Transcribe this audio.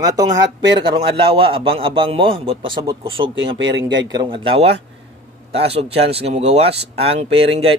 Ang atong hot pair karong adlaw, abang-abang mo, bot pasabot kusog kay nga pairing guide karong adlaw. Taas og chance nga mogawas ang pairing guide.